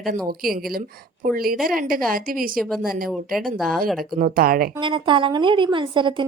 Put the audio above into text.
നോക്കിയെങ്കിലും പുള്ളിയുടെ രണ്ട് കാറ്റ് വീശിയപ്പം തന്നെ ഊട്ടേട്ടൻ ദാ കിടക്കുന്നു താഴെ. അങ്ങനെ തലങ്ങണിയടി മത്സരത്തിന്.